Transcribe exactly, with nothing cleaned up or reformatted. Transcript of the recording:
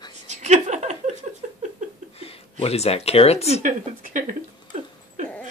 Did you get that? What is that, carrots? Yeah, it's carrots.